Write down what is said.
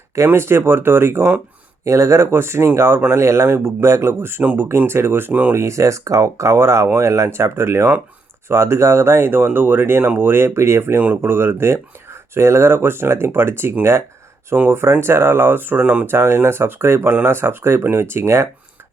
கெமிஸ்ட்ரியை பொறுத்த வரைக்கும் இதில் இருக்கிற கொஸ்டின் நீங்கள் கவர் பண்ணாலும் எல்லாமே புக் பேக்கில் கொஸ்டினும் புக் இன்சைடு கொஸ்டினும் உங்களுக்கு ஈஸியாக கவர் ஆகும் எல்லா சாப்டர்லேயும். ஸோ அதுக்காக தான் இதை வந்து ஒரேடியாக நம்ம ஒரே பிடிஎஃப்லேயும் உங்களுக்கு கொடுக்குறது. ஸோ இதில் இருக்கிற கொஸ்டின் எல்லாத்தையும் படிச்சிக்கங்க. ஸோ உங்கள் ஃப்ரெண்ட்ஸ் யாராவது 11th student நம்ம சேனல் இன்னும் சப்ஸ்கிரைப் பண்ணலன்னா சப்ஸ்கிரைப் பண்ணி வச்சுங்க.